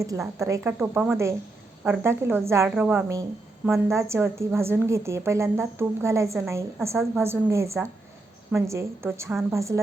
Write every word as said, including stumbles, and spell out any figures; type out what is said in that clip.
घेतला. तर एका टोपामध्ये अर्धा किलो जाड रवा मी मंद आचेवरती भाजून घेते. पहिल्यांदा तूप घालायचं नाही, असाच भाजून घ्यायचा, म्हणजे तो छान भाजला.